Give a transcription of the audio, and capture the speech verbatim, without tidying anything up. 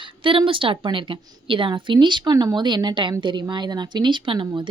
திரும்ப ஸ்டார்ட் பண்ணியிருக்கேன். இதை நான் ஃபினிஷ் பண்ணும்போது என்ன டைம் தெரியுமா? இதை நான் ஃபினிஷ் பண்ணும்போது.